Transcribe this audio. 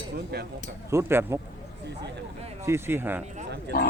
086 ครับ 086 445 445 37